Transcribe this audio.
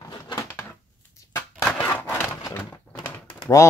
Wrong.